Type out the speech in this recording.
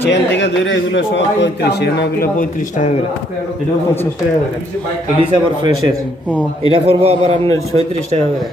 এখান থেকে ধরে এগুলো সব 35, এগুলো 35 টাকা করে, এটাও 25 টাকা করে। এটি আবার ফ্রেশের, এটা পড়বো আবার আপনার 36 টাকা করে।